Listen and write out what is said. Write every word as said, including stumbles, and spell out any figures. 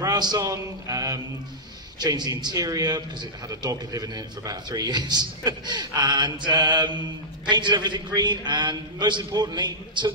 Grass on, um, changed the interior because it had a dog living in it for about three years, and um, painted everything green, and most importantly, took